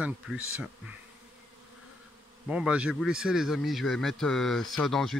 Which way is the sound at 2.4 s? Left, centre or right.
Centre.